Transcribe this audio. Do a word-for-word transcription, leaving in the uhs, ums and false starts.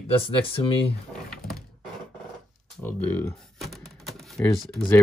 That's next to me. We'll do. Here's Xavier.